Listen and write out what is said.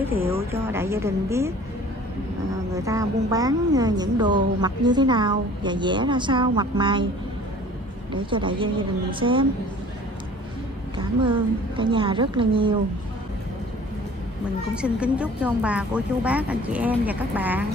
Giới thiệu cho đại gia đình biết người ta buôn bán những đồ mặc như thế nào và vẽ ra sao mặt mày để cho đại gia đình mình xem. Cảm ơn cả nhà rất là nhiều. Mình cũng xin kính chúc cho ông bà, cô chú bác, anh chị em và các bạn.